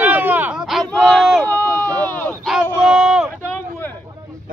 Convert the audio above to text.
Hapo. Hapo.